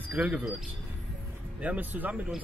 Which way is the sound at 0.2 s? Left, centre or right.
Right.